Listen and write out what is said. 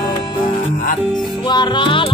Suara.